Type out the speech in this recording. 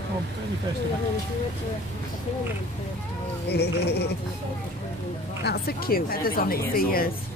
That's a cute feathers on its ears.